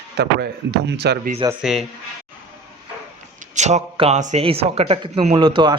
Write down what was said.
তারপরে ধুমচার বীজ আছে, ছক্কা আছে। এই ছক্কাটা কিন্তু মূলত।